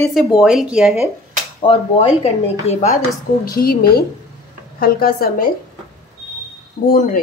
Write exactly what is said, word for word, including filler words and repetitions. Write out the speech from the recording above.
इसे बॉईल किया है और बॉईल करने के बाद इसको घी में हल्का सा मैं भून रही।